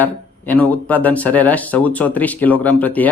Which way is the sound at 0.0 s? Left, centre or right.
Centre.